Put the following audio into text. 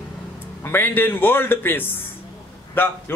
Maintain world peace. The